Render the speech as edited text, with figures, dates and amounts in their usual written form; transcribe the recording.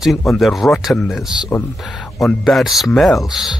On the rottenness, on bad smells.